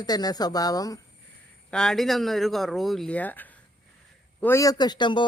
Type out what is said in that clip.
തന്നെ സ്വഭാവം. കാടിനൊന്നും ഒരു കുറവുമില്ല. കോഴിയൊക്കെ ഇഷ്ടം.